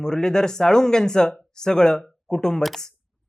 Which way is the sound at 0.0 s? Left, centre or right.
Centre.